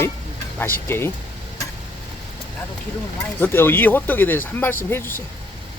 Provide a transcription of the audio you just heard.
맛있게. 나도 기름을 많이 어때요? 이 호떡에 대해서 한 말씀 해주세요.